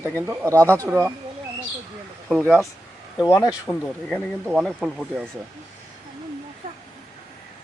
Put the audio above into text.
এটা কিন্তু রাধাচূড়া ফুল গাছ, অনেক সুন্দর। এখানে কিন্তু অনেক ফুল ফুটে আছে।